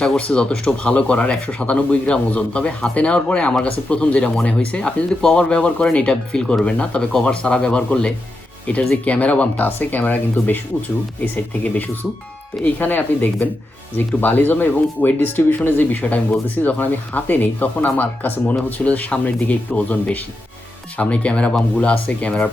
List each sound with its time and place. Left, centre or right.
0.2 s speech: centre
7.1 s speech: centre
9.0 s speech: left
11.6 s speech: left